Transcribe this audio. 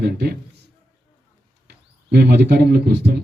అంటే మేము అధికారంలోకి వస్తాం.